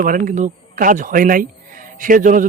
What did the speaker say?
পারেন কিন্তু কাজ হয় নাই, সেজন্য।